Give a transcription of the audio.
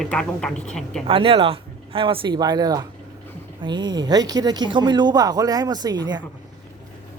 เป็นการป้องกันที่แข็งแกร่ง อันเนี้ยเหรอ ให้มาสี่ใบเลยเหรอ นี่เฮ้ยคิดนะคิดเขาไม่รู้เปล่าเขาเลยให้มาสี่เนี่ย